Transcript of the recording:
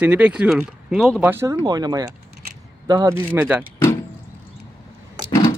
Seni bekliyorum. Ne oldu, başladın mı oynamaya? Daha dizmeden.